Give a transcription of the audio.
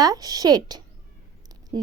Seth.